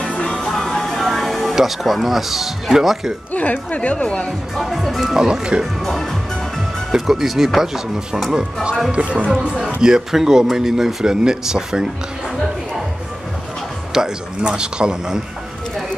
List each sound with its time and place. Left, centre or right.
0.4 s music: centre
1.5 s speech: centre
3.3 s speech: left
4.6 s speech: centre
5.1 s speech: centre
5.8 s speech: centre
6.9 s speech: centre
8.9 s speech: right; by 11.9 s centre
13.9 s speech: centre